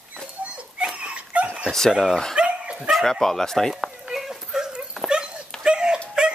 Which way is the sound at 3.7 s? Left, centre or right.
Centre.